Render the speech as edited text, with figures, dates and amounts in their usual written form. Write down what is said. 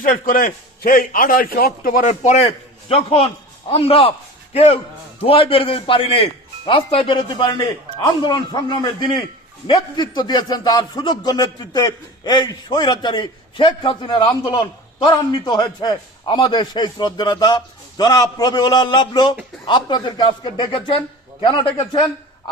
বিশেষ করে সেই 28শে অক্টোবরের পরে যখন আমরা কেউ ধোয়ায় বেরোতে পারিনি, রাস্তায় বেরোতে পারিনি, আন্দোলন সংগ্রামের যিনি নেতৃত্ব দিয়েছেন তার সুযোগ্য নেতৃত্বে এই স্বৈরাচারী শেখ হাসিনার আন্দোলন ত্বরান্বিত হয়েছে। আমাদের সেই শ্রদ্ধেয় নেতা জনাব রবিউল লাভলু আপনাদেরকে আজকে ডেকেছেন। কেন ডেকেছেন?